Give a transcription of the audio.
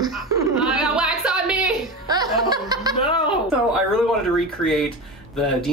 I got wax on me! Oh no! So I really wanted to recreate the